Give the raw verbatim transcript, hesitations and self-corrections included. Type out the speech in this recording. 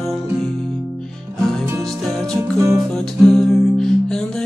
Lonely. I was there to comfort her, and I.